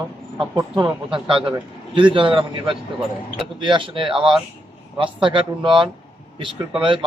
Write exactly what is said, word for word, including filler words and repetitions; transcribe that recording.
প্রথম এবং প্রধান কাজ হবে, যদি জনগণ আমাকে নির্বাচিত করে। দুই আসনে আমার রাস্তাঘাট উন্নয়ন, স্কুল কলেজ।